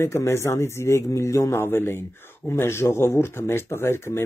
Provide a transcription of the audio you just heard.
Մեկը մեզանից 3 միլիոն ավել էին, ու մեր ժողովուրդը, մեր տղերքը, մեր